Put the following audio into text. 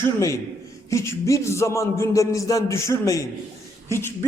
Düşürmeyin. Hiçbir zaman gündeminizden düşürmeyin. Hiçbir